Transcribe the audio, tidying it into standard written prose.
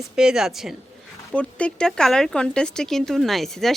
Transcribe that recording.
পেয়ে যাচ্ছেন। প্রত্যেকটা কালার কন্ট্রাস্টে কিন্তু নাইস।